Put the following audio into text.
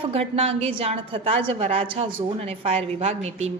ઘટના અંગે જાણ થતાં જ વરાછા ઝોન અને ફાયર વિભાગની ટીમ.